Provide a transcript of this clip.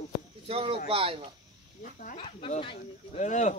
12 ໂລປາຍບໍ່? ເລັວໆ.